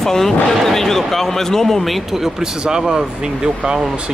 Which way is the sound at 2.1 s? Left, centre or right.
Centre.